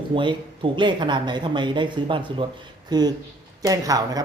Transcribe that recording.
หวยถูกเลขขนาดไหนทำไมได้ซื้อบ้านซื้อรถ คือแจ้งข่าวนะครับ